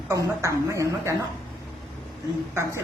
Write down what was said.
ต้องมาตำมาหยังเนาะจ้ะเนาะ ตำเสร็จ